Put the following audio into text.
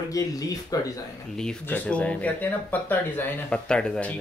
ये लीफ का डिजाइन है, लीफ का डिजाइन कहते हैं ना, पत्ता डिजाइन है, पत्ता डिजाइन।